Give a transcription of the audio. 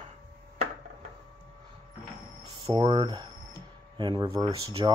Forward and reverse jaw.